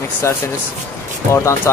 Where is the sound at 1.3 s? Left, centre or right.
Left.